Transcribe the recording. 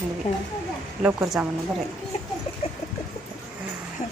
लवकर जा म्हणून बरं आहे.